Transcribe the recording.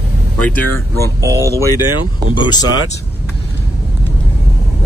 Right there, run all the way down on both sides.